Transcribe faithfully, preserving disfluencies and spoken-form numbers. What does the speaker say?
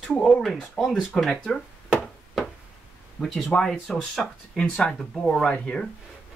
Two O-rings on this connector, which is why it's so sucked inside the bore right here.